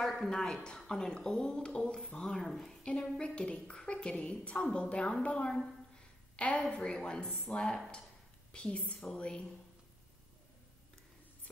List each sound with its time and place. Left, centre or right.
0.2 s a woman's voice: centre
5.9 s a sound: left
6.7 s a woman's voice: left
8.5 s a woman's voice: left